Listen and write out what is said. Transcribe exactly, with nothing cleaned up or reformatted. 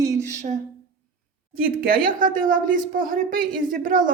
Більше. Дітки, а я ходила в ліс по гриби і зібрала.